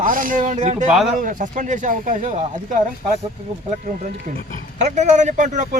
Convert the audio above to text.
నీకు బాధ సస్పెండ్ చేసే అవకాశం అధికారం కలెక్టర్ ఉంటుందని చెప్పిండు. కలెక్టర్ గారు అని చెప్పి అంటున్నప్పుడు.